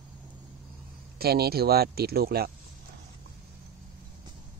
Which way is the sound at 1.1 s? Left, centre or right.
Right.